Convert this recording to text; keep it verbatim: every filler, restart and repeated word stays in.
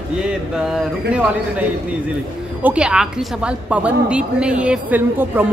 ये रुकने वाली तो नहीं इतनी इजीली। ओके, आखिरी सवाल, पवनदीप ने ये फिल्म को प्रमोट।